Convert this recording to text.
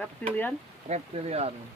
Reptilian. Reptilian.